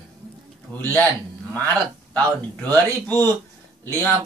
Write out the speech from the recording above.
Bulan Maret tahun 2015.